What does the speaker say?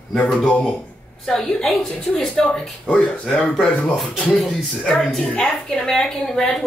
Never a dull moment. So you ancient, you historic. Oh yes, I have been practicing law for 27 years. 13 African American graduates.